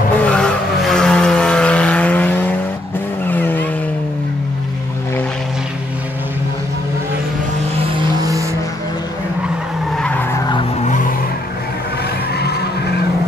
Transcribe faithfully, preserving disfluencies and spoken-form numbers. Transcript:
(no speech)